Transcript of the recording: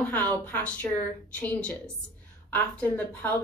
How posture changes. Often the pelvis